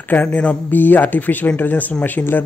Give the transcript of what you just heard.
can be artificial intelligence and machine learning.